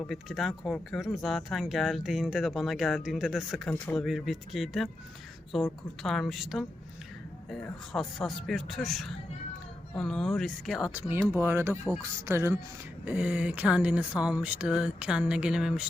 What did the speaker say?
Bu bitkiden korkuyorum. Zaten geldiğinde de, bana geldiğinde de sıkıntılı bir bitkiydi. Zor kurtarmıştım. Hassas bir tür. Onu riske atmayayım. Bu arada Foxstar'ın kendini salmıştı, kendine gelememişti.